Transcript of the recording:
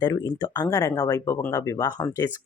ఇద్దరు ఎంతో అంగరంగ వైభవంగా వివాహం చేసుకున్నారు.